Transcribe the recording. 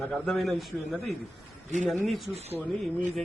నాకు అర్థమైన ఇష్యూ ఏంటంటే ఇది. దీన్ని అన్ని చూసుకొని ఇమీడియట్.